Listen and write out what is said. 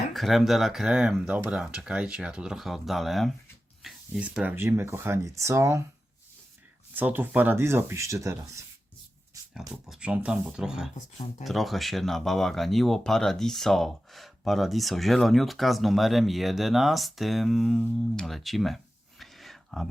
Creme de la creme. Dobra, czekajcie, ja tu trochę oddalę. I sprawdzimy, kochani, co tu w Paradiso piszczy teraz. Ja tu posprzątam, bo trochę się nabałaganiło. Paradiso. Paradiso zieloniutka z numerem 11. Lecimy. A